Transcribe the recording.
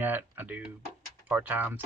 Yet. I do part-time.